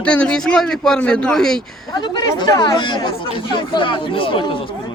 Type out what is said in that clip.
Один в військовій формі, другий. А ну перестань!